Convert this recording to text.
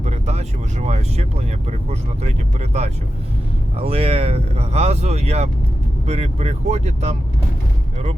Передачу, вижимаю зчеплення, переходжу на третю передачу. Але газу я при переході там.